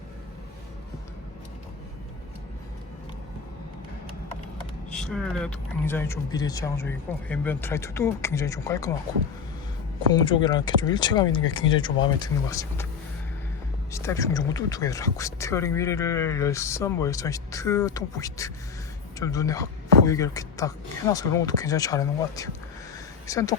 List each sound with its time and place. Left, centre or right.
4.9 s speech: centre
10.1 s speech: centre
13.9 s speech: centre